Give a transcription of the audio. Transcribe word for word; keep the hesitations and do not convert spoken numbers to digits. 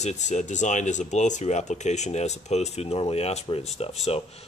It's uh, designed as a blow-through application as opposed to normally aspirated stuff. So.